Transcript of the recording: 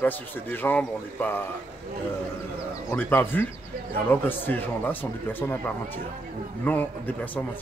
Sur ses deux jambes, on n'est pas vu, et alors que ces gens-là sont des personnes à part entière, non des personnes.